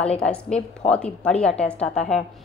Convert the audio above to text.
डालेगा, इसमें बहुत ही बढ़िया टेस्ट आता है।